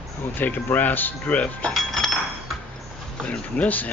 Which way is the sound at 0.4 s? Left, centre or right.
Left.